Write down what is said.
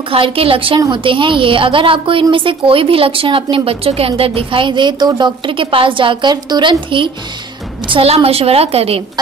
बुखार के लक्षण होते हैं ये। अगर आपको इनमें से कोई भी लक्षण अपने बच्चों के अंदर दिखाई दे तो डॉक्टर के पास जाकर तुरंत ही सलाह मशवरा करें।